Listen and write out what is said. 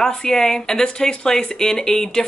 Dossier, and this takes place in a different